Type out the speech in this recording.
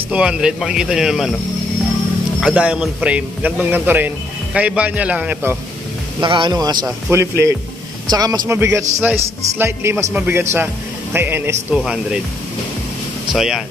200, makikita nyo naman, no? A diamond frame, gantong-ganto rin. Kaiba niya lang ito. Naka ano nga siya, fully flared. Tsaka mas mabigat, slightly mas mabigat siya kay NS200. So, yan.